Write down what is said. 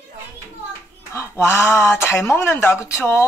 와, 잘 먹는다, 그쵸?